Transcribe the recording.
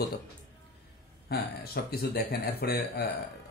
হ্যাঁ, সবকিছু দেখেন। এরপরে।